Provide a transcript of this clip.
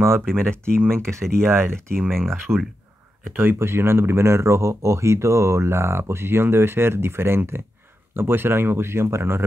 El primer stickman, que sería el stickman azul. Estoy posicionando primero el rojo. Ojito, la posición debe ser diferente. No puede ser la misma posición para no